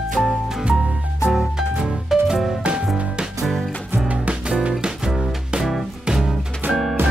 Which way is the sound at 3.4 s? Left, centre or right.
Centre.